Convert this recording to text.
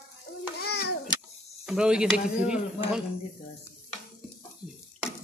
আমরা ওই গেছে খিচুড়ি এখন।